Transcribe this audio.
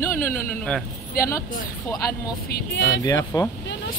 No. They are not for animal feed. And therefore? They are not.